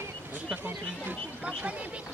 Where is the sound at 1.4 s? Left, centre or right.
Right.